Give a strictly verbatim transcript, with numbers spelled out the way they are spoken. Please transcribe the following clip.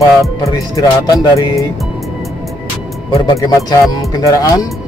Peristirahatan dari berbagai macam kendaraan.